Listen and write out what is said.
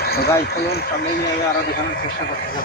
তো গাইস, চলুন সামনে গিয়ে আমি আরো দেখানোর চেষ্টা করতেছি।